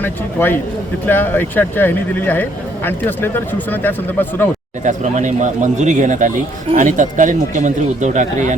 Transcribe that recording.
ग्वाही तिथल्या 108च्या ह्यांनी दिलेली आहे आणि ती असले तर शिवसेना त्या संदर्भात सुद्धा होती. त्याचप्रमाणे मंजुरी घेण्यात आली आणि तत्कालीन मुख्यमंत्री उद्धव ठाकरे यांनी.